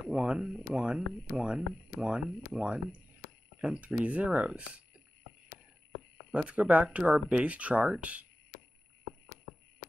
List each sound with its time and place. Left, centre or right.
0.1 s speech: centre
6.3 s speech: right